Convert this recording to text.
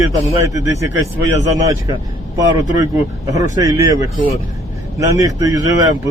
Там, знаєте, десь якась своя заначка, пару-тройку грошей лівих, от. На них то і живемо.